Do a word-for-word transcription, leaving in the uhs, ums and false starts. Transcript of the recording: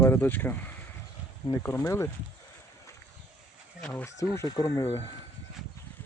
Два рядочка не кормили, а ось цю вже кормили.